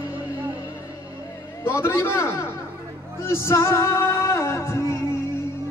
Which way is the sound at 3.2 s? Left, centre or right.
Left.